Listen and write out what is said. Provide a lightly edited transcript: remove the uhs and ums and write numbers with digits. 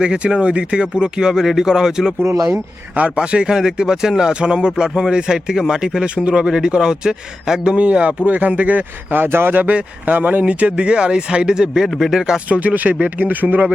দেখেছিলেন ওই দিক থেকে পুরো কীভাবে রেডি করা হয়েছিল পুরো লাইন। আর পাশে এখানে দেখতে পাচ্ছেন 6 নম্বর প্ল্যাটফর্মের এই সাইড থেকে মাটি ফেলে সুন্দরভাবে রেডি করা হচ্ছে। একদমই পুরো এখান থেকে যাওয়া যাবে মানে নিচের দিকে। আর এই সাইডে যে বেডের কাজ চলছিল সেই বেড কিন্তু সুন্দরভাবে।